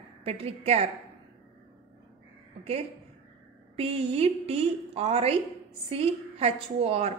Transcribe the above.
Petrichor. Okay, PETRICHOR.